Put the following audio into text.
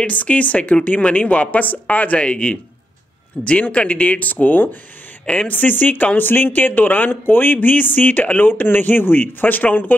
की security money वापस आ जाएगी। जिन कैंडिडेट्स को एमसीसी काउंसलिंग के दौरान कोई भी सीट अलॉट नहीं हुई, फर्स्ट राउंड को।